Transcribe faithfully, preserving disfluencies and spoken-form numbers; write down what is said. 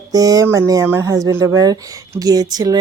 মানে আমার হাজব্যান্ড আবার গিয়েছিল।